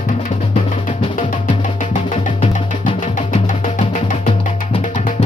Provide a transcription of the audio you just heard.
(no speech)